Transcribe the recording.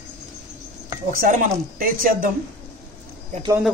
ఒకసారి మనం టేస్ట్ చేద్దాం ఎట్లా ఉందో.